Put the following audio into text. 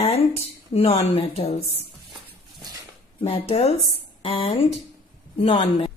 And non-metals. Metals and non-metals.